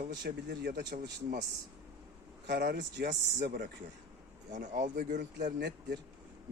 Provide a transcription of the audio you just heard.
Çalışabilir ya da çalışılmaz. Kararı cihaz size bırakıyor. Yani aldığı görüntüler nettir.